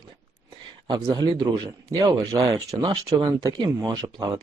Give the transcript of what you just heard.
А взагалі, друже, я вважаю, що наш човен таки може плавати.